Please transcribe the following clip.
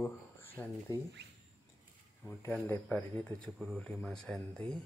cm, kemudian lebar ini 75 cm.